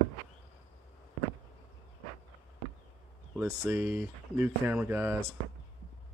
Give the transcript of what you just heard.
Let's see. New camera, guys.